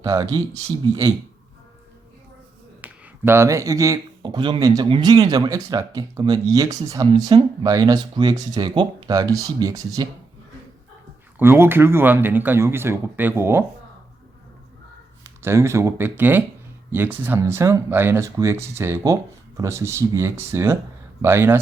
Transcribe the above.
더하기 12a. 그 다음에 여기 고정된 점, 움직이는 점을 x라 할게. 그러면 2x 3승 마이너스 9x 제곱 더하기 12x지. 그럼 요거 기울기 구하면 되니까 여기서 요거 빼고, 자, 여기서 요거 뺄게. 2x 3승 마이너스 9x 제곱 플러스 12x 마이너스.